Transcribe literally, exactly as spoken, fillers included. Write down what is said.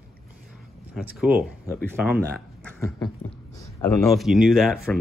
That's cool that we found that. I don't know if you knew that from